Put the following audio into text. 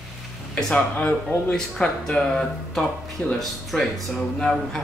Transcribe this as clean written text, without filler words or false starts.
Okay, so I always cut the top pillar straight, so now we have